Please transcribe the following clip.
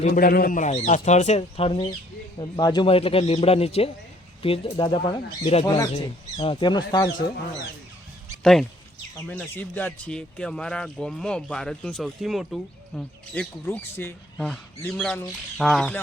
લીમડાનું આ સ્થળ છે, સ્થળની બાજુમાં એટલે કે લીમડા નીચે પીર દાદા પણ બિરાજમાન છે. હા, તેમનું સ્થાન છે. ત્રણ. અમે નસીબદાર છીએ કે અમારા ગામમાં ભારતનું સૌથી મોટું એક વૃક્ષ છે લીમડાનું. એટલે.